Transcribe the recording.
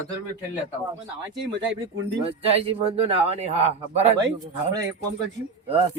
મેં ખેલ લેતા હું. નાવાની ચેવી મજા આવી પેલી કુંડી. મજા આવી બંધો નાવાની. હા, બરાબર. ભાઈ, આપણે એક કામ કરશું. હા.